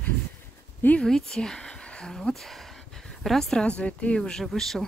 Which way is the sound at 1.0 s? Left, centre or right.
Centre.